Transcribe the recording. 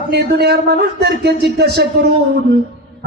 আপনি দুনিয়ার মানুষদেরকে জিজ্ঞাসা করুন।